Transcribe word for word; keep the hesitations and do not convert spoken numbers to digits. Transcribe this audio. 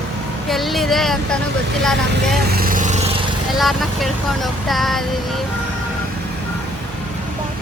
ಎಲ್ಲಿದೆ ಅಂತಾನೂ ಗೊತ್ತಿಲ್ಲ ನಮಗೆ. ಎಲ್ಲಾರನ್ನ ಕೇಳ್ಕೊಂಡು ಹೋಗ್ತಾ ಇದೀವಿ.